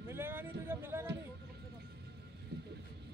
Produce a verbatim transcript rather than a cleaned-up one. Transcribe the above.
मिलेगा नहीं तुझे, मिलेगा नहीं।